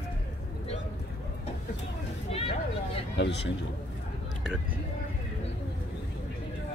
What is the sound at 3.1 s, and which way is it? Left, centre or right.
Speech, left.